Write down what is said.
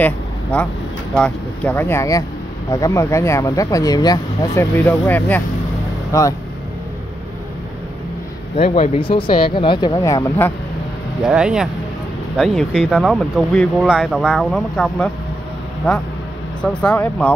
Đó, rồi chào cả nhà nha. Rồi, cảm ơn cả nhà mình rất là nhiều nha, đã xem video của em nha. Rồi để em quay biển số xe cái nữa cho cả nhà mình ha, dễ ấy nha, để nhiều khi ta nói mình câu view câu like tào lao nó mất công nữa. Đó, 66 F1.